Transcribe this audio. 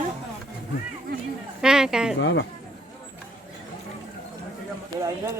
కాదు. బాబా.